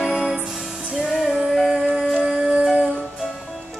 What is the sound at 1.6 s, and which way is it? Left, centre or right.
Music, centre.